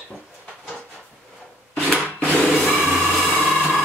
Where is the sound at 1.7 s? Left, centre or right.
Left.